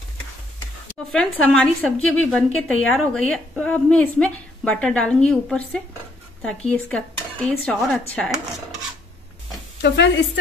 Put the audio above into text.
तो फ्रेंड्स, हमारी सब्जी अभी बनके तैयार हो गई है। अब मैं इसमें बटर डालूंगी ऊपर से, ताकि इसका टेस्ट और अच्छा आए। तो फ्रेंड्स, इस